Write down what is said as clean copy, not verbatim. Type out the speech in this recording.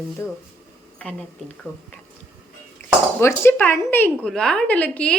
ಒಂದು ಕನತ್ತಿನ ಕುಕ್ಕ ಬೊರ್ಚಿ ಪಂಡ ಇಂಕುಲು ಆಡಲಕ್ಕೆ.